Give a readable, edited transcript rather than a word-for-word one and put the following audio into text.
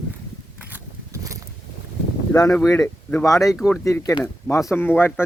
ഇതാണ് വീട്. ഇത് വാടകയ്ക്ക് കൊടുത്തിരിക്കുകയാണ്. മാസം 3500.